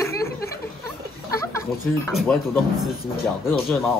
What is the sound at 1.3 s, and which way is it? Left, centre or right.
Speech, centre.